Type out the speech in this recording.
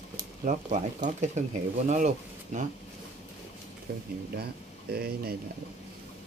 Lót vải có cái thương hiệu của nó luôn đó, thương hiệu đó. Cái này là.